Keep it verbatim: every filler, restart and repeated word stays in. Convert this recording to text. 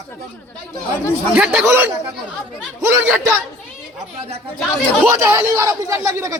গেটটা খুলুন, খুলুন গেটটা। What the hell you are? আপনি গেট লাগিয়ে রেখেছেন।